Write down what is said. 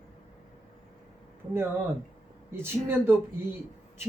보면 이 측면도 이